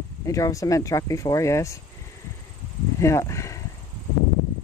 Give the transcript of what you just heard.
He drove a cement truck before, yes. Yeah.